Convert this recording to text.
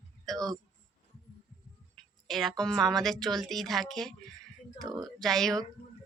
তো এরকম আমাদের চলতেই থাকে। তো যাই হোক।